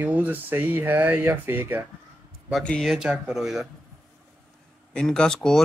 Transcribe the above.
News सही है या फेक है। बाकी ये चेक करो इधर, इनका स्कोर।